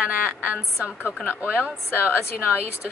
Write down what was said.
and some coconut oil. So as you know, I used to